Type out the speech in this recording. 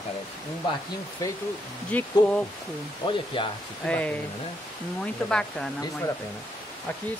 Um barquinho feito de coco. Olha que arte, que bacana, né? Muito bacana. Isso vale a pena. Aqui.